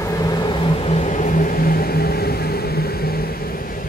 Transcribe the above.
(no speech)